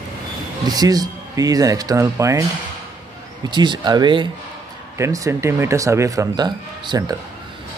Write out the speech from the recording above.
This is P is an external point which is away 10 centimeters away from the center.